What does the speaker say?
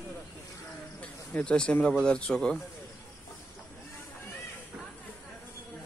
यो चाहिँ सेमरा बजार चोक हो।